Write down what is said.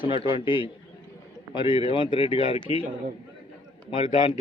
ఉన్నటువంటి మరి రేవంత్ రెడ్డి గారికి మరి దానికి.